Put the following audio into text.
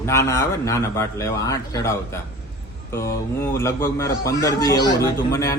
નાના આવે ને નાના બાટલા, એવા 8 ચડાવતા. તો હું લગભગ મારે 15 દી એવું રહ્યું હતું મને.